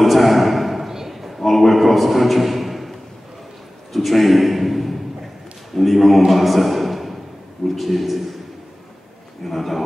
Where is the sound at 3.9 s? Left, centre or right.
Centre.